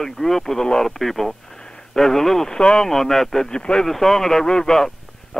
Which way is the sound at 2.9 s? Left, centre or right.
Centre.